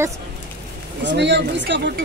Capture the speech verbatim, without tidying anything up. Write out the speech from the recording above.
इसमें ये इसका फोटो।